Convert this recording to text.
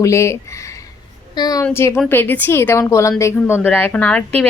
খুলে যেমন পেরেছি তেমন করলাম। দেখুন বন্ধুরা, এখন আরেকটি।